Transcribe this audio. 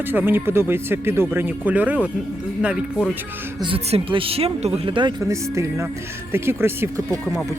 Мені подобаються підобрані кольори. От навіть поруч з цим плащем, то виглядають вони стильно. Такі кросівки поки, мабуть,